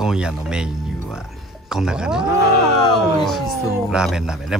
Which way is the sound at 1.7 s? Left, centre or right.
Centre.